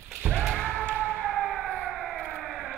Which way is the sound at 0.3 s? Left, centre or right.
Centre.